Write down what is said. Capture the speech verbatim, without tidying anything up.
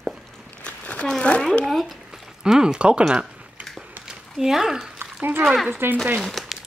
Mmm, coconut. Yeah. These are like the same thing.